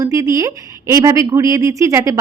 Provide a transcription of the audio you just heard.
খুন্তি দিয়ে এইভাবে ঘুরিয়ে দিচ্ছি যাতে।